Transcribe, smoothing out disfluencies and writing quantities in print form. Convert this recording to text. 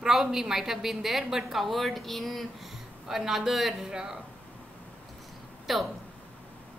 Probably might have been there, but covered in another term.